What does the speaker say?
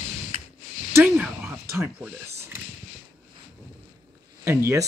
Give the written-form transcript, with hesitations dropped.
Dang, I don't have time for this. And yes,